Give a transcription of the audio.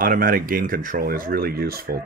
Automatic gain control is really useful.